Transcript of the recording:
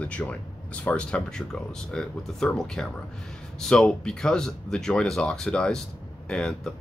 The joint as far as temperature goes with the thermal camera. So because the joint is oxidized and the